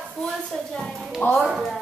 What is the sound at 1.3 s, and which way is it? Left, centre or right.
Child singing, centre.